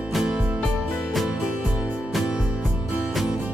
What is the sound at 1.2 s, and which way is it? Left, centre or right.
Music, centre.